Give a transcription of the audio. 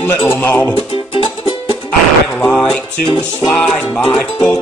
Little knob. I'd like to slide my foot.